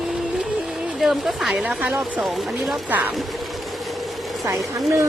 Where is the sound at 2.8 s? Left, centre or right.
Right.